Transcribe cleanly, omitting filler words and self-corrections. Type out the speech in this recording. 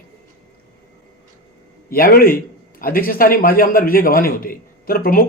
यावेळी अध्यक्षस्थानी माजी आमदार विजय गव्हाणे होते, तर प्रमुख.